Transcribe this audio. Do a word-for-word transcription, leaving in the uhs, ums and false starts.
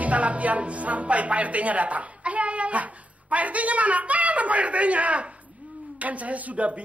Kita latihan sampai Pak R T-nya datang. Ayo, ayo, ayo. Hah, Pak R T-nya mana? Mana Pak R T-nya? Kan saya sudah bilang.